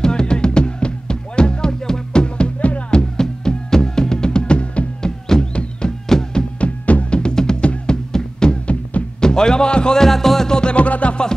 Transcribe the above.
Buenas noches, buen pueblo de Utrera. Hoy vamos a joder a todos estos demócratas fascistas.